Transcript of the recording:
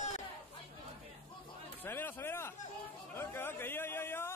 攻めろ攻めろ。オッケーオッケー、いいよいいよいいよ。